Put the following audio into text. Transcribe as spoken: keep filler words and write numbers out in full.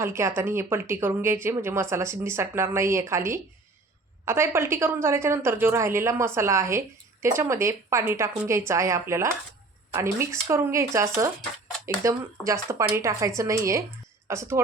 हलक्या हाताने हे पलटी करून घ्यायचे, म्हणजे मसाला निसटणार नाही आहे खाली. आता हे पलटी करून झाल्याच्यानंतर जो राहिलेला मसाला आहे त्याच्यामध्ये पाणी टाकून घ्यायचं आहे आपल्याला आणि मिक्स करून घ्यायचं. असं एकदम जास्त पाणी टाकायचं नाही आहे, असं थोडं.